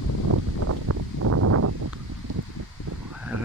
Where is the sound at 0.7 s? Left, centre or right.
Right.